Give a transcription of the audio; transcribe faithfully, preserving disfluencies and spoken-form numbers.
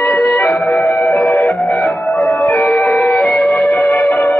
(no speech)